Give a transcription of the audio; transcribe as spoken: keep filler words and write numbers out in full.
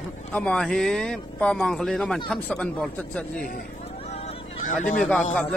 Ama hi pa mang khale na man tham sap an bol chat chat ji hi. Alimi ga kap.